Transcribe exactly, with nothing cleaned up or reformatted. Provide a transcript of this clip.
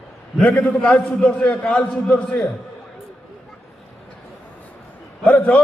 મેં કીધું તો કાલ સુધરશે, કાલ સુધરશે. અરે.